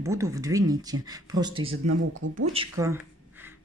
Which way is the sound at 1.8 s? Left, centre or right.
Right.